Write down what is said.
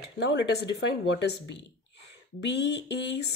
Now let us define what is B. B is